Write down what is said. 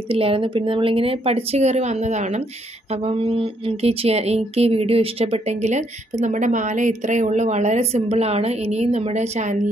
അറിയത്തില്ലായിരുന്നു. പിന്നെ നമ്മളിങ്ങനെ പഠിച്ചു കയറി വന്നതാണ്. അപ്പം എനിക്ക് ഈ വീഡിയോ ഇഷ്ടപ്പെട്ടെങ്കിൽ, ഇപ്പം നമ്മുടെ മാല ഇത്രയേ ഉള്ളൂ, വളരെ സിമ്പിളാണ്. ഇനിയും നമ്മുടെ ചാനൽ.